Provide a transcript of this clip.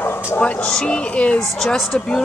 But she is just a beautiful.